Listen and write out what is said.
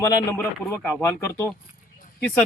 तुम्हाला नम्रपूर्वक आव्हान करतो की.